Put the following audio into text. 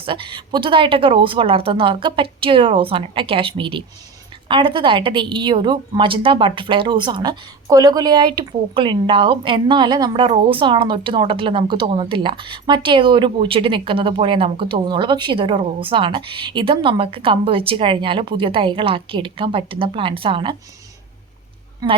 പുതുതായിട്ടൊക്കെ rose വളർത്തുന്നവർക്ക് പറ്റിയൊരു റോസാണ് കേട്ടോ കാശ്മീരി. അടുത്തതായിട്ട് ഈ ഒരു മജന്ത ബട്ടർഫ്ലൈ റോസാണ്. കൊലകൊലയായിട്ട് പൂക്കൾ ഉണ്ടാവും, എന്നാൽ നമ്മുടെ റോസ് ആണെന്ന് ഒറ്റ നോട്ടത്തിൽ നമുക്ക് തോന്നത്തില്ല. മറ്റേതോ ഒരു പൂച്ചെടി നിൽക്കുന്നത് പോലെ നമുക്ക് തോന്നുള്ളൂ. പക്ഷേ ഇതൊരു റോസാണ്. ഇതും നമുക്ക് കമ്പ് വെച്ച് കഴിഞ്ഞാൽ പുതിയ തൈകളാക്കി എടുക്കാൻ പറ്റുന്ന പ്ലാന്റ്സ് ആണ്.